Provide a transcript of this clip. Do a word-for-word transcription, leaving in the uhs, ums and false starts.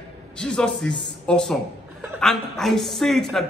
Jesus is awesome. And I say it that.